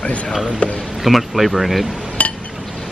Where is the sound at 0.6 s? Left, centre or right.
Left.